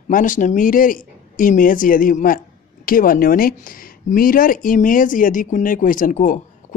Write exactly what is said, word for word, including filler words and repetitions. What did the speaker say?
मान्नुहोस् न, mirror image यदि मा के भन्ने हो भने मिरर इमेज यदि कुनै क्वेसनको।